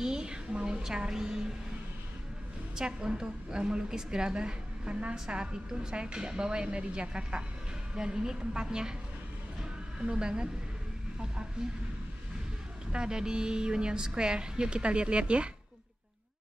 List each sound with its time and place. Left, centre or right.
0.0 s a woman's voice: centre
2.7 s a woman's voice: centre
9.9 s a woman's voice: right
11.6 s a woman's voice: centre
12.9 s a woman's voice: right